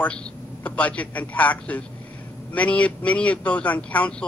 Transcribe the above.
The budget and taxes. Many of those on council.